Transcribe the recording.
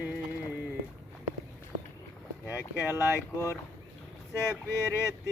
একলাই করছে পিরিতি।